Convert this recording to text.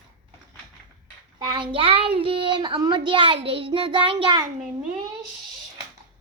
Ben geldim ama diğerleri neden gelmemiş?